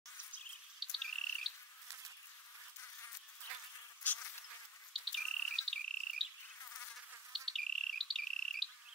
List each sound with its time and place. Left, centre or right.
0.7 s squawk: centre
2.8 s insect: left
4.0 s insect: left
4.9 s insect: centre
7.3 s insect: centre